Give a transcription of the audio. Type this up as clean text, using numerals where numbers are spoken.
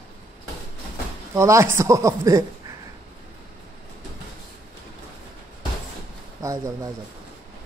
あ、ナイス、危ねえ。大丈夫、大丈夫。